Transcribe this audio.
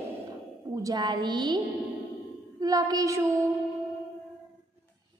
પૂજારી લખીશું.